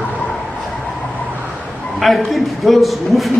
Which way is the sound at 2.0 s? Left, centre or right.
Centre.